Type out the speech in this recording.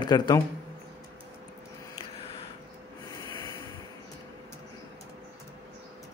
करता हूँ।